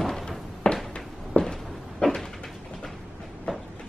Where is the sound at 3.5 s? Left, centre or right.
Centre.